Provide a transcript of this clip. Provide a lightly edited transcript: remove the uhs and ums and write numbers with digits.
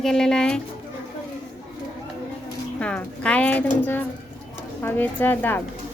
केलेलं आहे. हां, काय आहे तुमचं? हवेचा दाब.